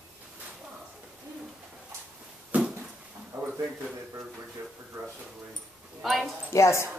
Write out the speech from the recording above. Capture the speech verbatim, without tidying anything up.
I would think that it would get progressively Fine. Yes.